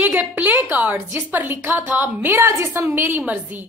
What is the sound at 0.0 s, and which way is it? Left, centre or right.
A woman's voice, right.